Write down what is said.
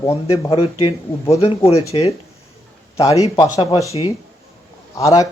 Vande Bharat train উদ্বোধন করেছে, তারই পাশাপাশি আর এক।